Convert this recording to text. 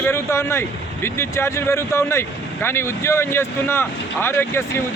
పెరుగుతూ ఉన్నాయి, విద్యుత్ ఛార్జీలు పెరుగుతూ ఉన్నాయి. కానీ ఉద్యోగం చేస్తున్న ఆరోగ్యశ్రీ.